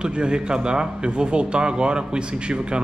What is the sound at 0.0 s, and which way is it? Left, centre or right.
Speech, right.